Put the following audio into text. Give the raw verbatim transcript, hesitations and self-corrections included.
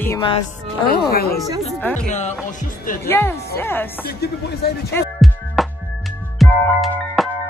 Mask. Oh, okay. Uh, Osun State. Yes, yes. They keep people inside the church.